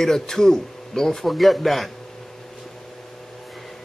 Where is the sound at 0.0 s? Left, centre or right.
Centre.